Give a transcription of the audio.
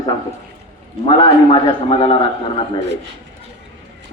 सांगतो, मला आणि माझ्या समाजाला राजकारणात नाही जायचं.